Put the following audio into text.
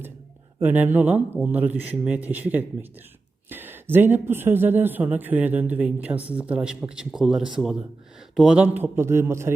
Önemli olan onları düşünmeye teşvik etmektir. Zeynep bu sözlerden sonra köyüne döndü ve imkansızlıkları aşmak için kolları sıvadı. Doğadan topladığı materyal.